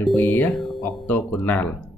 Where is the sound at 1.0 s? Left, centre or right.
Left.